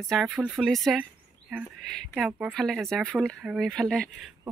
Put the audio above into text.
এজাৰ ফুল ফুলিছে। ইয়াৰ ওপৰ ফালে এজাৰ ফুল আৰু এইফালে।